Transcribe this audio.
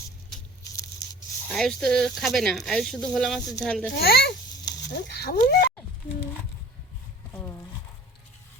আয়ুষ তো খাবে না, আয়ুষ শুধু ভোলা মাছের ঝাল দেখে। আমি খাবো না। ও।